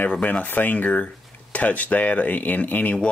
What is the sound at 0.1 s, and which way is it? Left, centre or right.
Speech, left.